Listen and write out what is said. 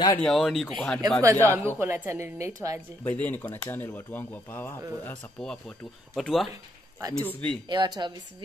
Nani aoni iko kwa handbag Hebu kwanza waambie yako? Uko na channel inaitwa aje? By the way, niko na channel, watu wangu wa power hapo, sasa poa hapo, watu wa Miss V. Eh, watu wa Miss V.